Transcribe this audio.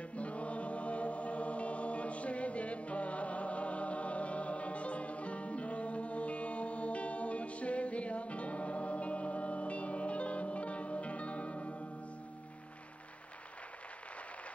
Noche de paz, noche de amor.